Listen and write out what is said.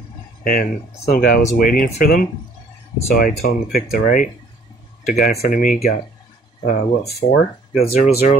And some guy was waiting for them, so I told him to pick the right. The guy in front of me got, what, 4? Got 0, 0,